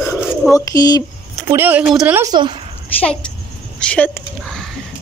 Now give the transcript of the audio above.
बाकी पूरे हो गए कबूतर ना उसको? शायद। शायद।